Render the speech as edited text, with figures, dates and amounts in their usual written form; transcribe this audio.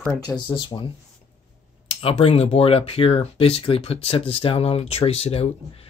Print as this one. I'll bring the board up here, basically set this down on it, trace it out.